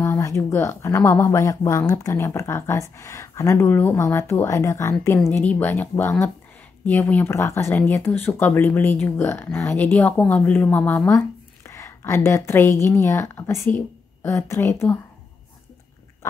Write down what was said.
Mamah juga, karena mamah banyak banget kan ya perkakas. Karena dulu mama tuh ada kantin, jadi banyak banget dia punya perkakas dan dia tuh suka beli-beli juga. Nah, jadi aku ngambil di rumah mama ada tray gini ya, apa sih tray itu?